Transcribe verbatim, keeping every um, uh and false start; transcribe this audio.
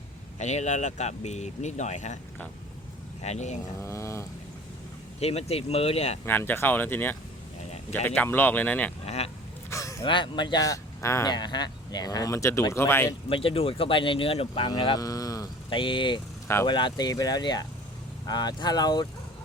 อันนี้แล้วเราก็บีบนิดหน่อยฮะ ครับ แค่นี้เองครับ อ๋อ ที่มันติดมือเนี่ย งานจะเข้าแล้วทีเนี้ย เนี่ย อย่าไปกำลอกเลยนะเนี่ย นะฮะเห็นไหมมันจะ อ่า เนี่ยฮะเนี่ยฮะ อ๋อมันจะดูดเข้าไป มันจะมันจะดูดเข้าไปในเนื้อขนมปังนะครับ อืม ตี ครับ พอเวลาตีไปแล้วเนี่ยอ่าถ้าเรา